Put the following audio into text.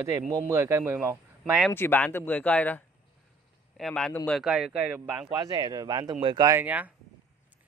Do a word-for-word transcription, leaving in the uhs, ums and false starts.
Có thể mua mười cây mười màu. Mà em chỉ bán từ mười cây thôi. Em bán từ mười cây, cây bán quá rẻ rồi, bán từ mười cây nhá.